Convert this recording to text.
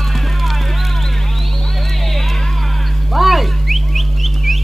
Vai!